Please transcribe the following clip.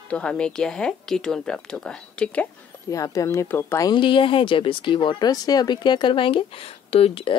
तो हमें क्या है, कीटोन प्राप्त होगा। ठीक है, तो यहाँ पे हमने प्रोपाइन लिया है, जब इसकी वाटर से अभिक्रिया करवाएंगे तो